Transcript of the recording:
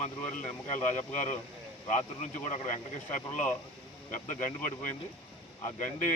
మంత్రివర్యులు నిమ్మకాయల రాజప్ప గారు రాత్రి నుంచి కూడా అక్కడ వెంకటకృష్ణాపురంలో పెద్ద గండి పడిపోయింది. ఆ గండి